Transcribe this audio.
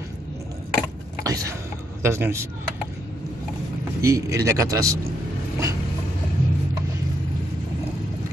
Ahí está, señores. Y el de acá atrás.